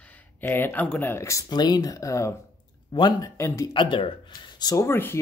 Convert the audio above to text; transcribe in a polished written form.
And I'm gonna explain one and the other. So over here,